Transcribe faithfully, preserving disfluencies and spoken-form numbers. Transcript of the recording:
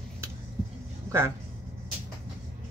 Okay.